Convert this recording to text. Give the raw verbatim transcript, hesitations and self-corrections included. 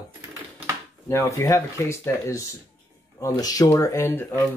Now, if you have a case that is on the shorter end of